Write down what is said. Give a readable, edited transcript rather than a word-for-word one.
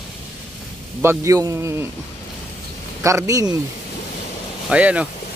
Bagyong Karding. Ayan oh.